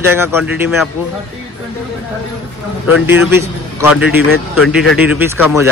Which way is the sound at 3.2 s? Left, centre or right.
Centre.